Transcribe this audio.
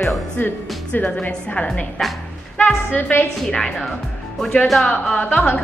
有字的这边是它的内袋。那实背起来呢，我觉得都很可。